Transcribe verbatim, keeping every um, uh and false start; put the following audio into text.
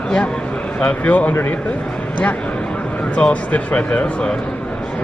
Yeah. Uh, feel underneath it. Yeah. It's all stitched right there, so.